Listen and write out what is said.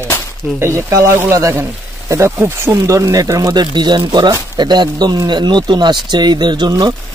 এই যে কালার গুলা দেখেন, এটা খুব সুন্দর নেটের মধ্যে ডিজাইন করা, এটা একদম নতুন আসছে ঈদের জন্য।